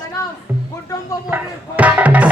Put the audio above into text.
குடும்பம் ஒரு.